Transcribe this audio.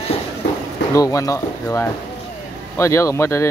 ลูกมันเนาะ คือว่า โอ้ย เดี๋ยวก็หมดแล้วเด้